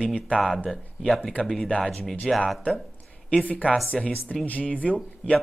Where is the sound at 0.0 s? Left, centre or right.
Left.